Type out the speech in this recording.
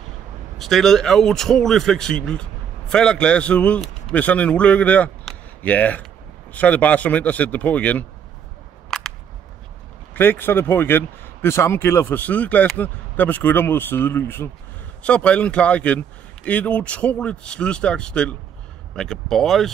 Stellet er utroligt fleksibelt. Falder glasset ud ved sådan en ulykke der, ja, så er det bare som at sætte det på igen. Klik, så er det på igen. Det samme gælder for sideglassene, der beskytter mod sidelyset. Så er brillen klar igen. Et utroligt slidstærkt stel. Man kan bøje.